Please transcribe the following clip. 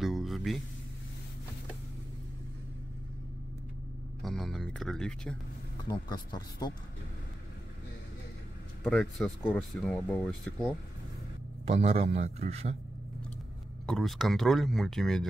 USB. Она на микролифте. Кнопка старт-стоп. Проекция скорости на лобовое стекло. Панорамная крыша. Круиз-контроль, мультимедиа.